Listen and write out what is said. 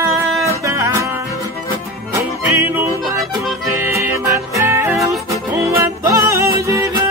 Ouvindo Marcos e Mateus, uma dor gigante.